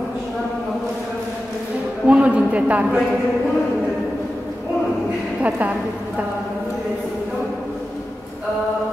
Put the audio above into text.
Și în anul următor sperăm să Unul dintre targeturi. Unul dintre targeturi, da. Țintă.